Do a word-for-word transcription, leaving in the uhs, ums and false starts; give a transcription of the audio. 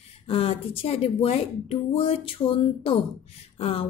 Ha, teacher ada buat dua contoh. Ha,